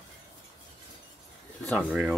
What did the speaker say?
It's unreal.